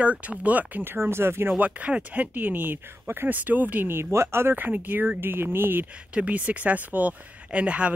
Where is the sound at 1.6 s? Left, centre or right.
Right.